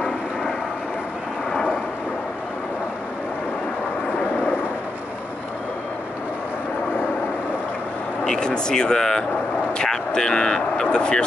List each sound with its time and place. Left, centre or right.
8.2 s speech: centre